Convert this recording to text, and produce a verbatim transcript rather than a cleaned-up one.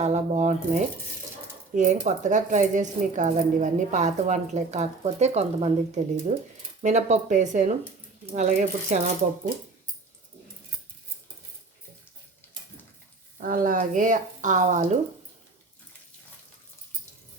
చాలా బాగుంటున్నాయి. ఏం కొత్తగా ట్రై చేసినవి కాదండి, ఇవన్నీ పాత వంటలే, కాకపోతే కొంతమందికి తెలియదు. మినపప్పు వేసాను, అలాగే ఇప్పుడు శనగపప్పు, అలాగే ఆవాలు.